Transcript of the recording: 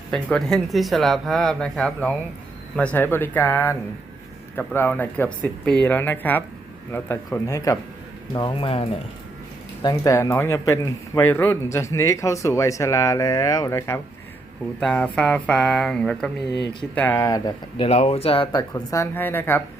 เป็นโกลเด้นที่ชราภาพนะครับ น้องมาใช้บริการ กับเราเนี่ยเกือบ 10 ปีแล้วนะครับ เราตัดขนให้กับน้องมาเนี่ย ตั้งแต่น้องยังเป็นวัยรุ่นจนนี้เข้าสู่วัยชราแล้วนะครับ หูตาฝ้าฟางแล้วก็มีขี้ตาเดี๋ยวเราจะตัดขนสั้นให้นะครับ